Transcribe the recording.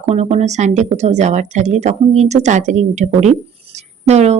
কোনো কোনো সানডে কোথাও যাওয়ার থাকলে তখন কিন্তু তাড়াতাড়ি উঠে পড়ি। ধরো।